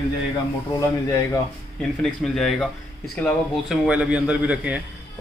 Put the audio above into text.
मिल जाएगा, मोटोरोला मिल जाएगा, इन्फिनिक्स मिल जाएगा। इसके अलावा बहुत से मोबाइल अभी अंदर भी रखे हैं।